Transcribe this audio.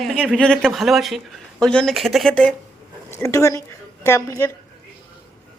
ক্যাম্পিংয়ের video দেখতে ভালোবাসি, ওই জন্য খেতে খেতে একটুখানি ক্যাম্পিংয়ের।